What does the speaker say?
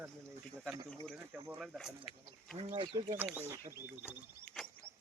तिकडे कारण तो बोर आहे ना, त्या बोरला धक्का नाही लागला. नाही, ते नाही.